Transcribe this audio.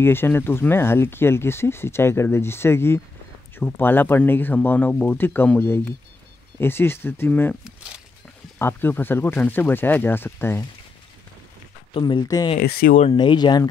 है तो उसमें हल्की हल्की सी सिंचाई कर दे, जिससे कि जो पाला पड़ने की संभावना वो बहुत ही कम हो जाएगी। ऐसी स्थिति में आपकी फसल को ठंड से बचाया जा सकता है। तो मिलते हैं ऐसी और नई जानकारी।